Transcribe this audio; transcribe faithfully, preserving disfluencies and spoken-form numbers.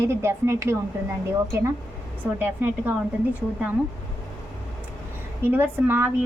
Definitely ఉంటుందండి, ఓకేనా? So డెఫినెట్గా ఉంటుంది. చూద్దాము. యూనివర్స్ మా.